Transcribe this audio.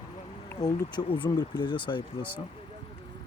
Oldukça uzun bir plaja sahip burası.